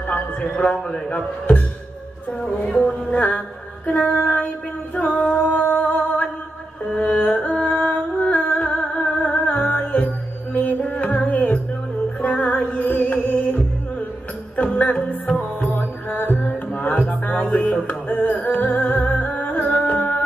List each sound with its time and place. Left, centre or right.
0.1 s a man's voice: left
3.1 s female singing: left
3.3 s mantra: left
4.1 s female singing: left
4.9 s singing: left
5.6 s a sound: left
7.1 s music: left
14.6 s music: left